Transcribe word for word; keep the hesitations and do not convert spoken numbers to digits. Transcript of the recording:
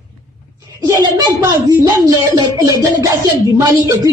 Je n'ai même pas vu même les, les, les délégations du Mali et puis.